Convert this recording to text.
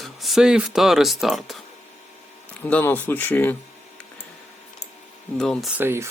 Save та Restart. В даному случае Don't save.